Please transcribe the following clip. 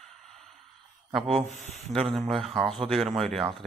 അപ്പോൾ എന്തായാലും നമ്മളെ ആസ്വാദ്യകരമായ ഒരു യാത്ര.